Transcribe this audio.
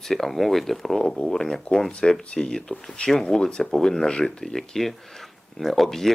А мова йде про обговорення концепції, тобто чим вулиця повинна жити, які об'єкти.